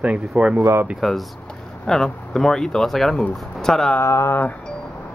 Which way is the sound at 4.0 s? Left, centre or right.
Left.